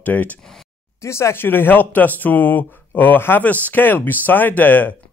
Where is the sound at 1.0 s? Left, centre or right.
Left.